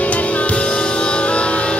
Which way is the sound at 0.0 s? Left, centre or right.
Left.